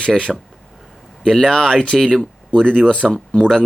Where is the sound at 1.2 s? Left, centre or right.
Centre.